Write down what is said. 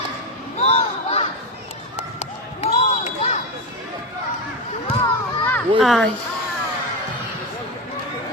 Ой. Ай.